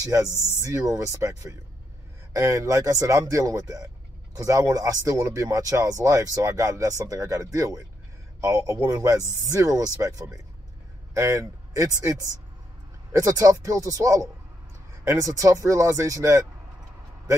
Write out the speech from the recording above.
She has zero respect for you. And like I said, I'm dealing with that because I still want to be in my child's life. So that's something I got to deal with. A woman who has zero respect for me. And it's a tough pill to swallow. And it's a tough realization that